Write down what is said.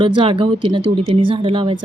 जागा होती ना तेवढी त्यांनी झाडं लावायचा.